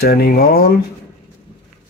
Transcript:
Turning on.